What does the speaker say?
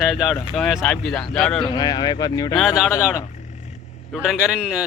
સાહેબ જાડો તો અહીંયા સાહેબ કીધા જાડો. હવે એક વાર ન્યૂટન. ના, જાડો જાડો યુટર્ન કરીને.